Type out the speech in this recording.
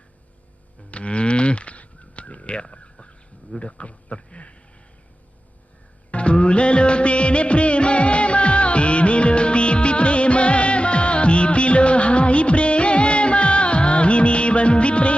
వీడెక్కడ వస్తాడు? పూలలో తేనె ప్రేమ, తేనెలో తీపి ప్రేమ, తీపిలో హాయి ప్రేమ, హాయిని బంది ప్రేమ.